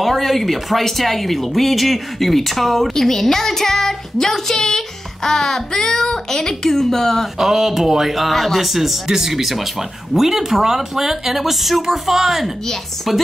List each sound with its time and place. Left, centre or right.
0.0 s speech: centre
7.3 s speech: centre
8.3 s speech: centre
8.5 s speech: centre
9.0 s speech: centre